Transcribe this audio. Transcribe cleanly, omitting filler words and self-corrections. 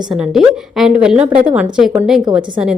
అండి. అండ్ వెళ్ళినప్పుడు అయితే వంట చేయకుండా ఇంకా వచ్చేసాను.